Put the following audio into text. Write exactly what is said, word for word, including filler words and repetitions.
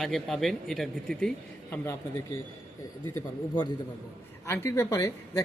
আগে পাবেন, এটার ভিত্তিতেই আমরা আপনাদেরকে দিতে পারবো, উপহার দিতে পারবো। আংটির ব্যাপারে।